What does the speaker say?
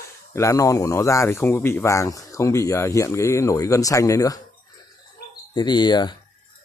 Cái lá non của nó ra thì không có bị vàng, không bị hiện cái nổi gân xanh đấy nữa. Thế thì.